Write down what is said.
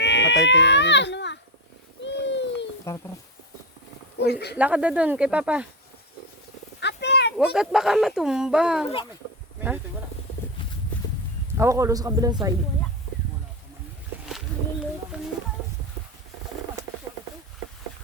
At tayo po uuwi na. Tara, tara. Uy, lakad na doon kay Papa. Huwag at baka matumba. Ha? Awa ko sa kabilang side. Niluluto na.